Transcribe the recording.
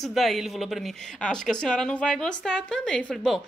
Daí ele falou pra mim, acho que a senhora não vai gostar também. Eu falei, bom,